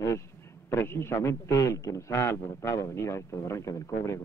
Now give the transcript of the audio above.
Es precisamente el que nos ha alborotado a venir a esta Barranca del Cobre.